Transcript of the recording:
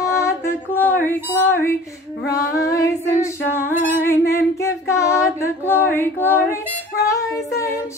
The glory, glory, rise and shine, and give God the glory, glory, rise and